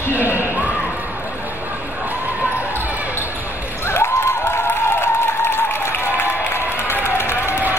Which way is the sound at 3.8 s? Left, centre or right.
Left.